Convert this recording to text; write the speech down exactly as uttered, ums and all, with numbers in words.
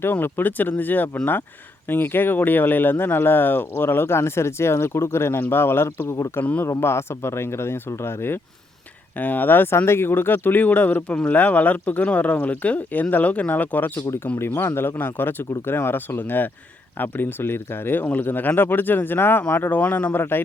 உங்களுக்கு பிடிச்சிருந்துச்சு அப்படின்னா நீங்கள் கேட்கக்கூடிய விலையிலேருந்து நல்லா ஓரளவுக்கு அனுசரித்து வந்து கொடுக்குறேன் நண்பா, வளர்ப்புக்கு கொடுக்கணும்னு ரொம்ப ஆசைப்பட்றேங்கிறதையும் சொல்கிறாரு. அதாவது சந்தைக்கு கொடுக்க துளி கூட விருப்பம் இல்லை, வளர்ப்புக்குன்னு வர்றவங்களுக்கு எந்த அளவுக்கு என்னால் குறைச்சி கொடுக்க முடியுமோ அந்தளவுக்கு நான் குறைச்சி கொடுக்குறேன், வர சொல்லுங்கள் அப்படின்னு சொல்லியிருக்காரு. உங்களுக்கு இந்த கன்றை பிடிச்சிருந்துச்சுன்னா மாட்டோட ஓனர் நம்பரை டைட்.